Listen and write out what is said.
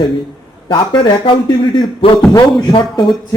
তা আপনার অ্যাকাউন্টেবিলিটির প্রথম শর্ত হচ্ছে।